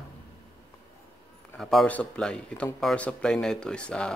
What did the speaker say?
Power supply. Itong power supply na ito is